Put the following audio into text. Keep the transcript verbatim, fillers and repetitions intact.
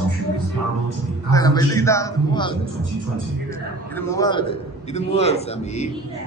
நம்ம இது இதான் மூவ் ஆகுது, இது மூவ் ஆகுது, இது மூவ் ஆகுது சாமி.